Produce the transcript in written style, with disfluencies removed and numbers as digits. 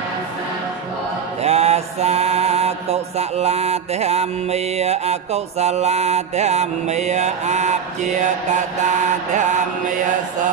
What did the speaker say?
Sammāsambuddhassa. Kusalā dhammā, akusalā dhammā, abyākatā dhammā.